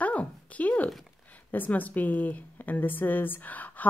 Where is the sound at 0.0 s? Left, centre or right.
Left.